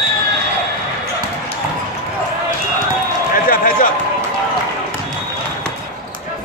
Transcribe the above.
Heads up, heads up.